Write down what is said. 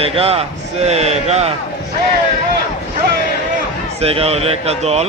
সেগা সেগা সেগা হলো একটা দল।